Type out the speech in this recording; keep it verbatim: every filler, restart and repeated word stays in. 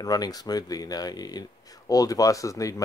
and running smoothly. You know, you, all devices need